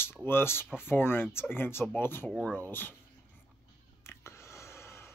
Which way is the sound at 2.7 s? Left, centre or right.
Left.